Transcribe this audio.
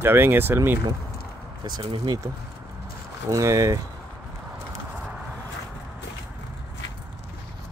Ya ven, es el mismo, es el mismito. Un